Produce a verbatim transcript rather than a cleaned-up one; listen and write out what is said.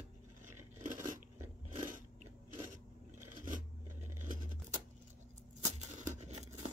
(no speech)